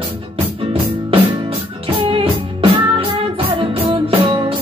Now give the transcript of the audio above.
Take my hands out of control.